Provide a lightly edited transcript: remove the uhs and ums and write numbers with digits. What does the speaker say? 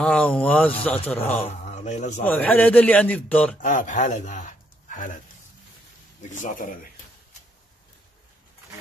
ها هو الزعتر، ها. والله الا الزعتر. بحال هذا اللي عندي في الدار. بحال هذا، بحال هذا ديك الزعتر هذا.